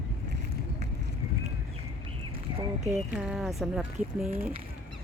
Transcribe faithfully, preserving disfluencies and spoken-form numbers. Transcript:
โอเคค่ะสำหรับคลิปนี้